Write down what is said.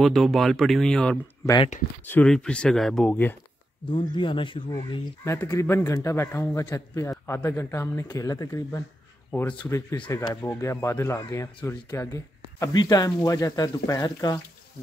वो दो बॉल पड़ी हुई हैं और बैट। सूरज फिर से गायब हो गया, धुंध भी आना शुरू हो गई है। मैं तकरीबन घंटा बैठा हूँ छत पे, आधा घंटा हमने खेला तकरीबन, और सूरज फिर से गायब हो गया, बादल आ गए हैं सूरज के आगे। अभी टाइम हुआ जाता है दोपहर का।